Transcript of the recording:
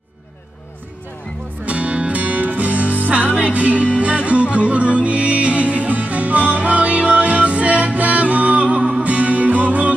冷めきった心に思いを寄せても。